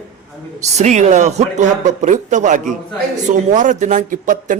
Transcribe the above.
ಶ್ರೀಗಳ ಹುಟ್ಟುಹಬ್ಬ ಪ್ರಯುಕ್ತವಾಗಿ ಸೋಮವಾರ ದಿನಾಂಕ 28.